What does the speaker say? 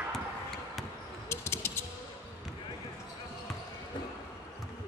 (no speech)